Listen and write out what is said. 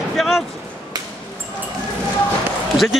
Différence. Vous êtes